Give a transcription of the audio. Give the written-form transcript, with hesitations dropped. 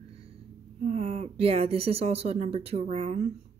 Yeah, this is also a number 2 round.